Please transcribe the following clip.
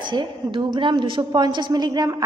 আছে 2 গ্রাম 250 মিলিগ্রাম।